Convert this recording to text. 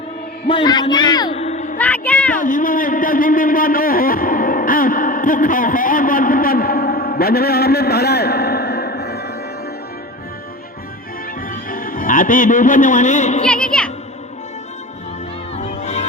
ไม่ผ่านไหม ลากยาว เจ้าหญิงว่าไงเจ้าหญิงดึงบอลโอ้โหอ้าวคุกเข่าขออ้อนบอลฟุตบอลบอลยังไม่ออกครับเล่นต่อได้ อาร์ตี้ดูเพื่อนจังหวะนี้ เขี่ยเขี่ยเขี่ย